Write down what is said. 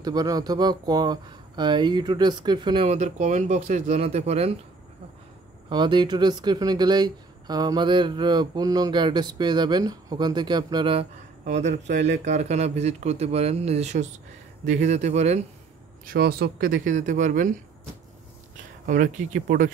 পারেন, অথবা ইউটিউব ডেসক্রিপশনে আমাদের কমেন্ট বক্সে জানাতে পারেন। আমাদের ইউটিউব ডেসক্রিপশনে গেলেই আমাদের পূর্ণাঙ্গ অ্যাড্রেস পেয়ে যাবেন। ওখান থেকে আপনারা আমাদের চাইলে কারখানা ভিজিট করতে পারেন, নিজস্ব দেখে যেতে পারেন, স্বচক্ষে দেখে যেতে পারবেন আমরা কি কি প্রোডাক্ট।